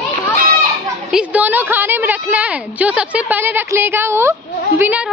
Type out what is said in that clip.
इस दोनों खाने में रखना है, जो सबसे पहले रख लेगा वो विनर।